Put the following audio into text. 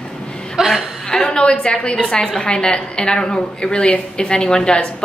I don't know exactly the science behind that, and I don't know really if anyone does.